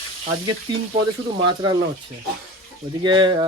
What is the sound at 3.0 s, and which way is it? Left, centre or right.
Speech, centre.